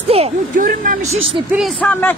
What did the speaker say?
Görünməmiş işdir. Bir insan.